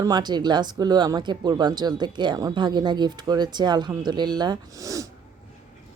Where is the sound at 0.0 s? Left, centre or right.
Centre.